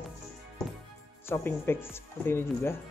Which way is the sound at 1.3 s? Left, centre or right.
Centre.